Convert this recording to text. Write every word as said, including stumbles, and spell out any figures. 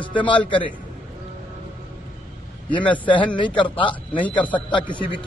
इस्तेमाल करे, ये मैं सहन नहीं करता, नहीं कर सकता किसी भी।